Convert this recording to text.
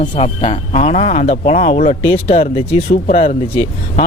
சாப்பிட்டேன். ஆனால் அந்த பழம் அவ்வளோ டேஸ்ட்டாக இருந்துச்சு, சூப்பராக இருந்துச்சு.